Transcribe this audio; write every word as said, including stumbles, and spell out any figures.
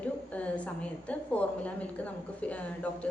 ഒരു സമയത്ത് formula milk നമുക്ക് ഡോക്ടേഴ്സ്.